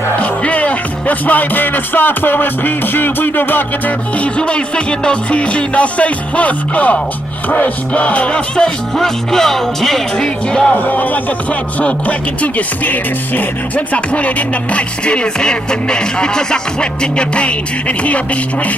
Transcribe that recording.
Yeah, that's right, man. It's Cypher and PG. We the rockin' MCs. You ain't singing no TV. Now say Frisco. Frisco. Now say Frisco. Yeah, yo, I'm like a tattoo cracking through your skin and shit. Once I put it in the mic, shit is infinite. Because I crept in your vein and healed the street.